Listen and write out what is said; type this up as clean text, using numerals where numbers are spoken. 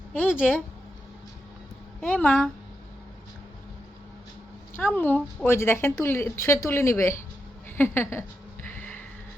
এই যে, এ মা, আম্মু, ওই যে দেখেন তুলি, সে তুলে নিবে।